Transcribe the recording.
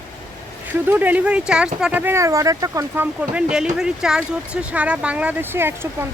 শুধু delivery charge পাঠাবেন আর অর্ডারটা কনফার্ম করবেন। ডেলিভারি চার্জ হচ্ছে সারা বাংলাদেশে 150।